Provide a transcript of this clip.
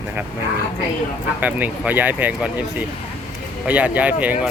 นะครับ ไม่มี แป๊บหนึ่งขอย้ายแผงก่อน FC ขออนุญาตย้ายแผงก่อน